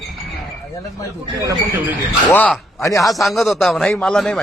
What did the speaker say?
यालाच माहिती होतं. वा, आणि हा सांगत होता नाही, मला नाही माहिती.